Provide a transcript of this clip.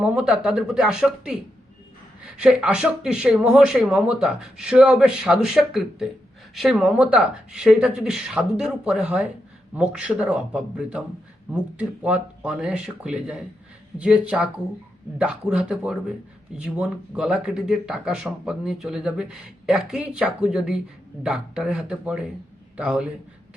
মমতা, তাদের প্রতি আসক্তি, সেই আসক্তি, সেই মোহ, সেই মমতা, সে হবে সাধু কৃত্যে। সেই মমতা সেইটা যদি সাধুদের উপরে হয়, মোক্ষ দ্বারা অপাবৃতম, মুক্তির পথ অনায়াসে খুলে যায়। যে চাকু ডাকুর হাতে পড়বে, জীবন গলা কেটে দিয়ে টাকা সম্পদ নিয়ে চলে যাবে। একই চাকু যদি ডাক্তারের হাতে পড়ে, তাহলে।